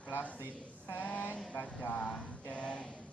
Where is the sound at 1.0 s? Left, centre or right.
Left.